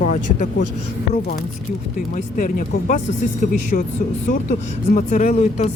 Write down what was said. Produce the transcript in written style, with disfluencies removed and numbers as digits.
Бачу також прованські, ух ти, майстерня ковбас, сосиски вищого сорту з моцарелою та.